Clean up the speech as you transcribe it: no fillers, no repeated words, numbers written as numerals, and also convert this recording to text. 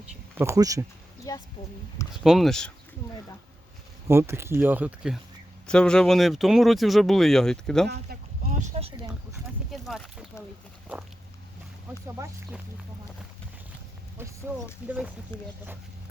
Пахучі? Я спомню. Спомниш? Думаю, да. Ось такі ягодки. Це вже вони в тому році вже були ягодки, так? Да? Так, воно ще ж один кущ, у нас тільки два таких великих. Ось, о, бачиш, скільки їх багато. Ось, о, дивись, скільки веток.